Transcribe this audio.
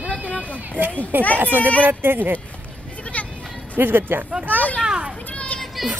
遊んでもらってんねん。藤子ちゃん。